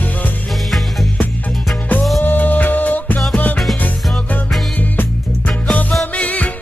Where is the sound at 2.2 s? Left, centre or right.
Left.